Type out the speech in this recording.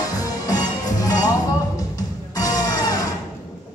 Di nuovo.